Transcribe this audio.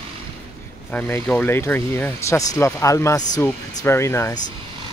I may go later here. Just love Alma soup. It's very nice.